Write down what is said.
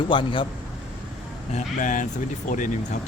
ทุกวันครับ นะฮะแบรนด์ 74 Denim ครับ